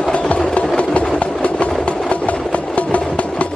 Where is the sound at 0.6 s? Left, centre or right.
Left.